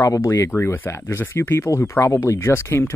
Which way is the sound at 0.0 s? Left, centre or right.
Left.